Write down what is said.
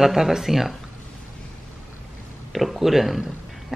Ela tava assim, ó, procurando.